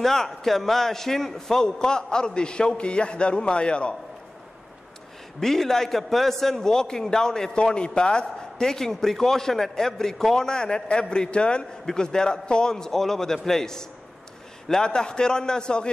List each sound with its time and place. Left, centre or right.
0.0 s a man's voice: centre; by 3.9 s left
5.4 s a man's voice: centre
6.7 s a man's voice: centre